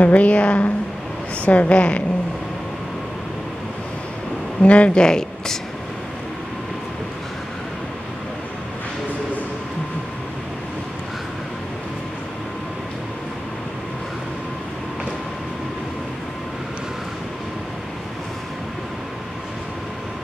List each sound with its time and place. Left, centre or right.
0.0 s a woman's voice: left
4.6 s speech: left